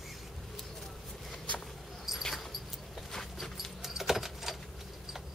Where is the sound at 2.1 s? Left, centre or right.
Centre.